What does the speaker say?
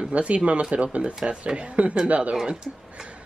Let's see if Mama could open this faster than the other one.